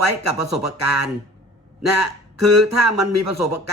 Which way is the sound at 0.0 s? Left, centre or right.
Right.